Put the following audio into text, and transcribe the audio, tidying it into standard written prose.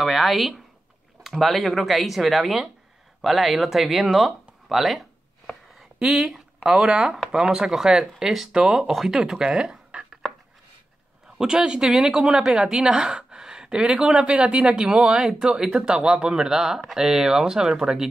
Lo veáis, ¿vale? Yo creo que ahí se verá bien, ¿vale? Ahí lo estáis viendo, ¿vale? Y ahora vamos a coger esto. Ojito, ¿esto qué es? Ucha, si te viene como una pegatina. Te viene como una pegatina Kimoa. Esto está guapo, en verdad. Vamos a ver por aquí.